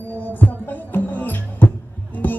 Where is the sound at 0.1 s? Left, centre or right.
Left.